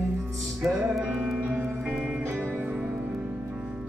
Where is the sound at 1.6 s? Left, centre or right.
Right.